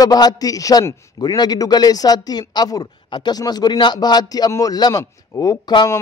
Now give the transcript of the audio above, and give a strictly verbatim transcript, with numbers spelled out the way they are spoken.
Bahaatti shan, godina Giddu Galeessaatti afur, akkasumas godina Bahaatti ammoo lama ukkaamama.